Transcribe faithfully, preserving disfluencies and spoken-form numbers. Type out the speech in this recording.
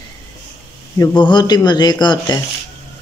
जो बहुत ही मज़े का होता है।